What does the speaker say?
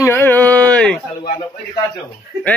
Ay. Saluano pa kita, Jo.